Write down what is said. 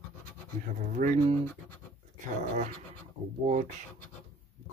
We have a ring, a car, a wood,